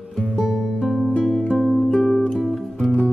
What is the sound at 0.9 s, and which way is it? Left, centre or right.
Music, centre.